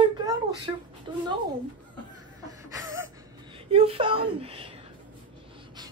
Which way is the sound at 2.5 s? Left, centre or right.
Centre.